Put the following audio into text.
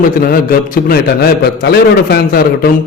பார்த்தீங்கன்னா கப்சிப்னு ஆயிட்டாங்க. இப்போ தலைவரோட ஃபேன்ஸா இருக்கட்டும்,